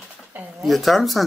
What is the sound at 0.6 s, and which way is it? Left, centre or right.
Speech, centre.